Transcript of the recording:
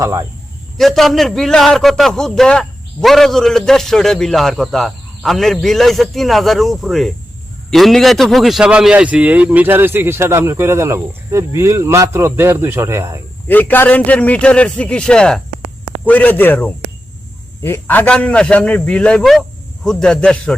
চালাই। তে তো আপনার বিলাহার কথা হুদা বড় জোর হলে 150 টাকা বিলাহার কথা, আপনার বিল আইছে 3000-এর উপরে। এর নিগাই তো ফকির সাহেব আমি আইছি, এই মিটারের চিকিৎসাটা আপনি করে জানাবো। বিল মাত্র 150-200 টাকা হয়। এই কারেন্টের মিটারের চিকিৎসা কইরা দিয়ে রুম, এই আগামী মাসে আপনার বিল আইব হুদা 150।